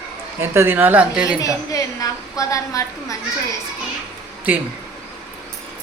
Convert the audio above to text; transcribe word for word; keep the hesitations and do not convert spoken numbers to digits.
ఎంత తినాలో అంతే తింటా. నేనేం చేయను, నాకు ఒక్కదాని మటుకు మంచిగా చేసుకొని తిను.